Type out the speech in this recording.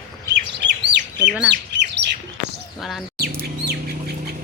বলবে না? তোমার।